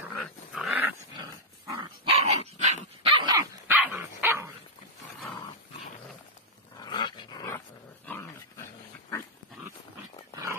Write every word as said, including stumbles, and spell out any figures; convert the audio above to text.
(no speech)